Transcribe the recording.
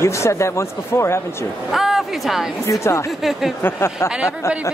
You've said that once before, haven't you? A few times. A few times. And everybody.